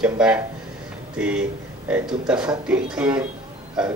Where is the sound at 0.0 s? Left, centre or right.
Centre.